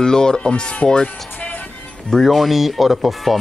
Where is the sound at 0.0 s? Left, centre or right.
Centre.